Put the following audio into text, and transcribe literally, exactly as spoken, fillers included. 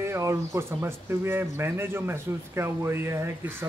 और उनको समझते हुए मैंने जो महसूस किया वो ये है कि सब।